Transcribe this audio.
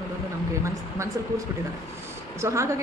ಅನ್ನೋದೊಂದು ನಮಗೆ ಮನಸ್ಸಲ್ಲಿ ಕೂರಿಸ್ಬಿಟ್ಟಿದ್ದಾರೆ. ಸೊ ಹಾಗಾಗಿ.